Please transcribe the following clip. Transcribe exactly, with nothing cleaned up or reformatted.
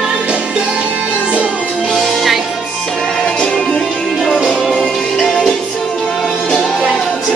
James.